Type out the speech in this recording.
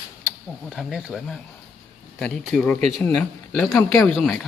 โอ้โหทำได้สวยมาก แต่นี่คือ location นะ แล้วถ้ำแก้วอยู่ตรงไหนครับ